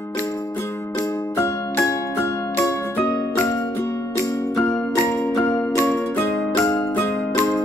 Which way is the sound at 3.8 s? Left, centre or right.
Left.